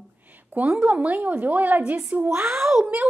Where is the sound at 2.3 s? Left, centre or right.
Right.